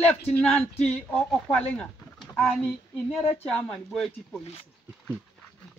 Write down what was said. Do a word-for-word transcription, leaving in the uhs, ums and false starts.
Lieutenant Okwalinga ani inere chairman boeti police.